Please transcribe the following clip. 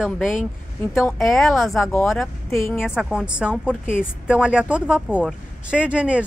Também. Então elas agora têm essa condição porque estão ali a todo vapor, cheio de energia.